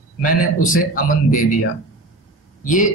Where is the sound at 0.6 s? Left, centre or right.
Left.